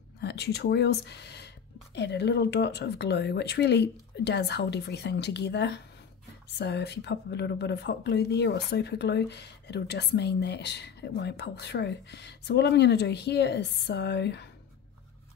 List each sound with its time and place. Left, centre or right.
0.2 s speech: left